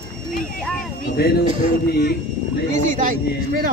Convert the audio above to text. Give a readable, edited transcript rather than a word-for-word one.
Avenu ball hi Easy, dai. Straight up.